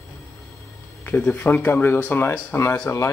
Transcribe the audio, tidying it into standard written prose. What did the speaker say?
Okay, the front camera is also nice, a nice